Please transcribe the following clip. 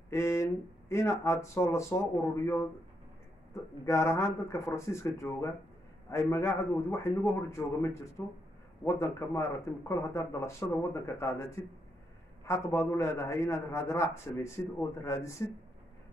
Ina aada lasoo ururiyo, gaar ahaan dadka Faransiiska jooga, ay magacdoodi wax inaga hor jooga ma jirto waddanka. Maaragtay, kol haddaad dhalashada waddanka qaadatid, xaq baad u leedahay inaad raadraac samaysid ood raadisid.